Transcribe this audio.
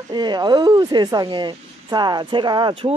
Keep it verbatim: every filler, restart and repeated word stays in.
예, 어우 세상에. 자, 제가 좋은.